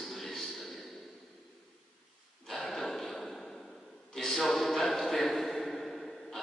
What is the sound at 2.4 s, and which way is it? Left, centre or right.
Gasp, centre.